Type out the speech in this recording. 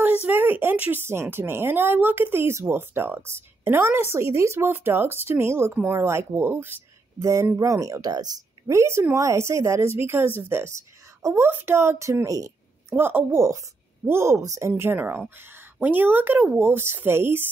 It's very interesting to me, and I look at these wolfdogs, and honestly, these wolfdogs to me look more like wolves than Romeo does. Reason why I say that is because of this. A wolf dog to me, well, a wolf, wolves in general, when you look at a wolf's face,